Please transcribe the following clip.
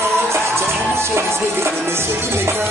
To all my shorties wiggling and shaking their.